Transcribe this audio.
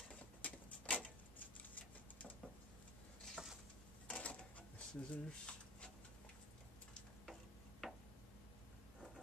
The scissors.